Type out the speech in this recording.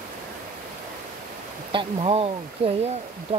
Tĕ mho, geh yơh, ndrăng.